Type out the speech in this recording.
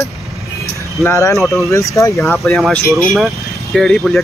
Narayan automobiles का। यहाँ पर हमारा शोरूम है टेढ़ी पुलिया।